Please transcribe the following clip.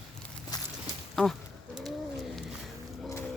О.